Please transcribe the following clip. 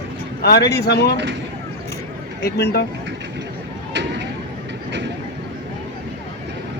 हा, रेडी. समोर एक मिनटं.